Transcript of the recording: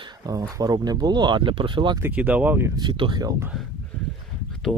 Хвороб не було, а для профілактики давав фітохелп. Хто